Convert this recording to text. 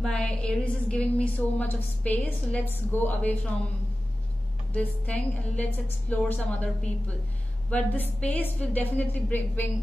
My Aries is giving me so much of space, so let's go away from this thing and let's explore some other people. But the space will definitely bring